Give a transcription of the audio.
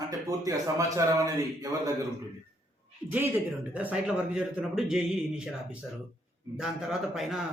అంటే పూర్తిగా సమాచారం అనేది ఎవరి దగ్గర ఉంటుంది? జేఈ దగ్గర ఉంటుంది. సైట్లో వర్క్ జరుగుతున్నప్పుడు JEE initial officer, దాని తర్వాత పైన.